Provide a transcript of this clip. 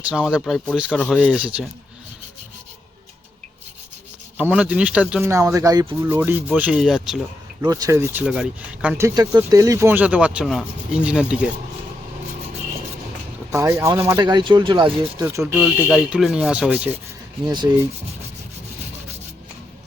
আমাদের প্রায় পরিষ্কার হয়ে এসেছে। সামান্য জিনিসটার জন্য আমাদের গাড়ি পুরো লোডই বসেই যাচ্ছিলো, লোড ছেড়ে দিচ্ছিলো গাড়ি, কারণ ঠিকঠাক তো তেলই পৌঁছাতে পারছিল না ইঞ্জিনের দিকে। তো তাই আমাদের মাঠে গাড়ি চলছিল আজকে, তো চলতে চলতে গাড়ি তুলে নিয়ে আসা হয়েছে, নিয়ে এসে এই।